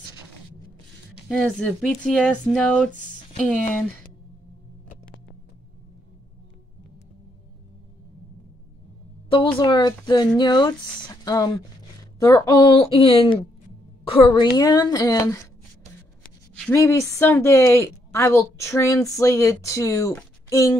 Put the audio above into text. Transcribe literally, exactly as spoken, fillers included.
Here's the B T S notes, and those are the notes. Um, they're all in Korean, and maybe someday I will translate it to English.